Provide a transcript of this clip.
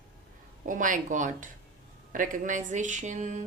Oh my God, recognition.